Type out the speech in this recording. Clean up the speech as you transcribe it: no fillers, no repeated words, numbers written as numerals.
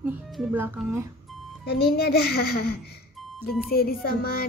Nih di belakangnya. Dan ini ada Bling Series sama.